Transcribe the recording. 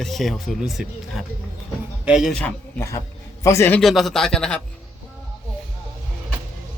SK60 รุ่น 10นะครับ แอร์เย็นฉ่ำนะครับ ฟังเสียงเครื่องยนต์ตอนสตาร์ทกันนะครับ